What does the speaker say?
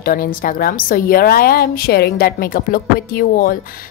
On Instagram. So here I am sharing that makeup look with you all.